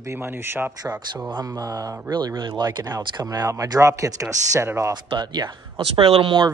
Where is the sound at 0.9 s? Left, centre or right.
Centre.